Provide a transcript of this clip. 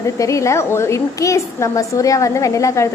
தெரியல. இன்கேஸ் நம்ம சூர்யா வந்து வெண்ணிலா கழுத்து.